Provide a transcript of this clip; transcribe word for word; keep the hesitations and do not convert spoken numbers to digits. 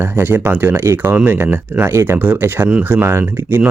นะอย่างเช่นตอนเจอนางเอกก็ไม่เหมือนกันนะนางเอกจะเพิ่ม action ขึ้นมานิดหน่อย